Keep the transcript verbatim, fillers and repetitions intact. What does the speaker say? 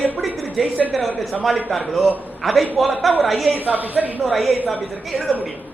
எப்படி திரு ஜெய்சங்கர் அவர்கள் சமாளித்தார்களோ அதை போலத்தான் ஒரு ஐஏஎஸ் ஆபீசர் இன்னொரு ஐஏஎஸ் ஆபீசருக்கு எழுத முடியும்.